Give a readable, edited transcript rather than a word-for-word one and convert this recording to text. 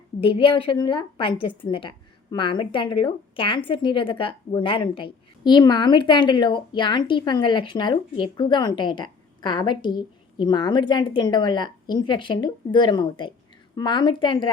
దివ్య ఔషధంలా పనిచేస్తుందట. మామిడి తాండ్రలో క్యాన్సర్ నిరోధక గుణాలుంటాయి. ఈ మామిడి తాండ్రలో యాంటీ ఫంగల్ లక్షణాలు ఎక్కువగా ఉంటాయట. కాబట్టి ఈ మామిడి తాండ్ర తినడం వల్ల ఇన్ఫెక్షన్లు దూరం అవుతాయి. మామిడి తాండ్ర.